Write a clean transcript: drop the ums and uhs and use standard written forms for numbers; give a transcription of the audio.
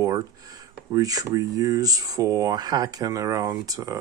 Board, which we use for hacking around